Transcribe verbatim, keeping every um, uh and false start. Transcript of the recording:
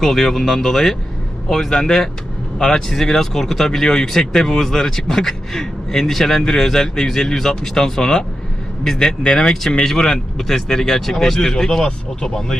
Oluyor bundan dolayı. O yüzden de araç sizi biraz korkutabiliyor. Yüksekte bu hızlara çıkmak endişelendiriyor. Özellikle yüz elli yüz altmıştan sonra. Biz de denemek için mecburen bu testleri gerçekleştirdik. Ama düz yolda bas. Otobanda.